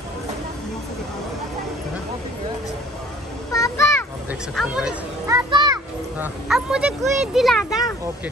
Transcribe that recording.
पापा, आप देख सकते हो गाइस। पापा, हाँ। अब मुझे कोई दिलाना। ओके।